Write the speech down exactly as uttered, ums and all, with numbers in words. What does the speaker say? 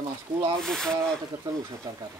Mascul, albul și aia altă cățelușă tarcată.